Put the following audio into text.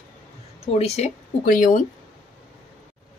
थोडीशी उकळी येऊन.